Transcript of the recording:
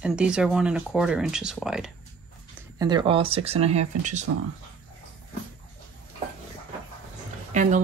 And these are 1 1/4 inches wide. And they're all 6.5 inches long. And the